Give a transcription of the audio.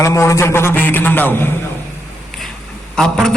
മോളും ചിലപ്പോൾ അത് ഉപയോഗിക്കുന്നുണ്ടാവും. അപ്പുറത്തെ.